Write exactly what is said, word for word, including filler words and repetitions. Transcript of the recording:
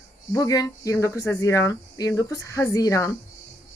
Bugün yirmi dokuz Haziran, yirmi dokuz Haziran.